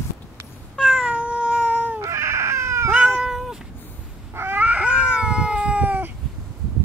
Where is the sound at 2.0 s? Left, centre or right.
Right.